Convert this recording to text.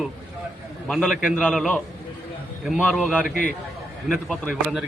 మండల కేంద్రాలలో ఎంఆర్ఓ గారికి వినతి పత్రం ఇవ్వడం జరిగింది.